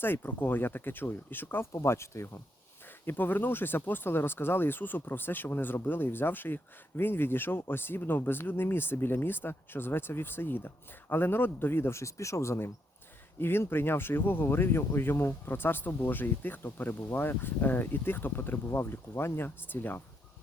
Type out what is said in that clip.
Цей, про кого я таке чую? І шукав побачити його. І, повернувшись, апостоли розказали Ісусу про все, що вони зробили, і, взявши їх, він відійшов осібно в безлюдне місце біля міста, що зветься Віфсаїда. Але народ, довідавшись, пішов за ним. І він, прийнявши його, говорив йому про Царство Боже і тих, хто потребував лікування, зціляв.